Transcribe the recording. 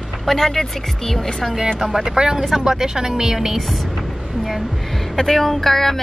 160 yung isang ganitong bote. Parang isang bote siya ng mayonnaise. Yan. Ito yung caramel.